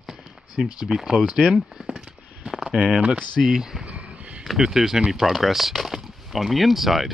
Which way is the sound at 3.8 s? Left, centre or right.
Right.